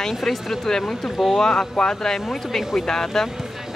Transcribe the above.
A infraestrutura é muito boa, a quadra é muito bem cuidada.